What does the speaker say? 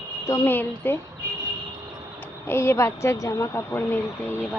তো মেলতে, এই যে বাচ্চার জামা কাপড় মেলতে, এই যে।